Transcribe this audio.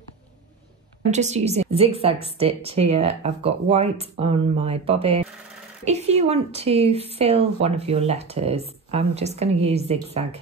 I'm just using zigzag stitch here. I've got white on my bobbin. If you want to fill one of your letters, I'm just going to use zigzag.